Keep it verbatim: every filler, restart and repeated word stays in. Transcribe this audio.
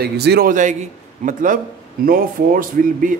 Zero हो जाएगी, मतलब no force will be.